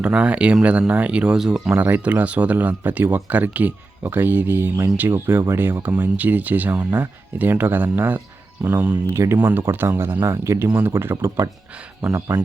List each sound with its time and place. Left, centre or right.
0.0 s speech: centre
1.7 s speech: right
9.1 s speech: right
10.2 s speech: right
10.7 s speech: right
12.0 s speech: centre